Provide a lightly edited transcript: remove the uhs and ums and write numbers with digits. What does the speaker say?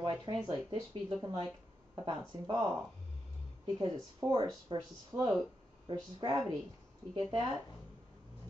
Y translate. This should be looking like a bouncing ball because it's force versus float versus gravity. You get that?